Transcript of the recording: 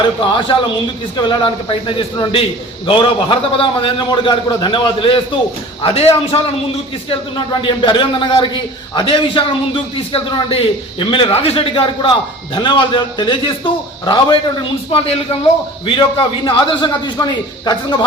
యొక్క ఆశయాలను ముందుకు తీసుకువెళ్ళడానికి ప్రయత్నం చేస్తున్నటువంటి గౌరవ భారత ప్రధాని నరేంద్ర మోడీ గారికి కూడా ధన్యవాదాలు తెలియజేస్తూ, అదే అంశాలను ముందుకు తీసుకెళ్తున్నటువంటి ఎంపీ అరవింద్ అన్న గారికి, అదే విషయాలను ముందుకు తీసుకెళ్తున్నటువంటి ఎమ్మెల్యే రాకేష్ రెడ్డి గారికి కూడా ధన్యవాదాలు తెలియజేస్తూ, రాబోయేటువంటి మున్సిపాలిటీ ఎన్నికల్లో వీరిని ఆదర్శంగా తీసుకొని ఖచ్చితంగా.